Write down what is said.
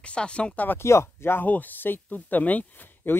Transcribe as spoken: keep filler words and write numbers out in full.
Fixação que tava aqui, ó, já rocei tudo também. Eu